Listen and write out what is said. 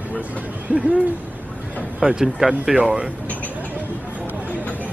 它已经干掉了。